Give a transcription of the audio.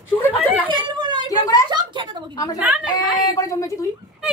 কিরম করে সব খেতে দেবো। আমরা করে জন্মেছি তুই।